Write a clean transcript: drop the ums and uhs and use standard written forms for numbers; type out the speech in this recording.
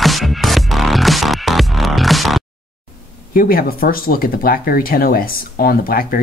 Here we have a first look at the BlackBerry 10 OS on the BlackBerry.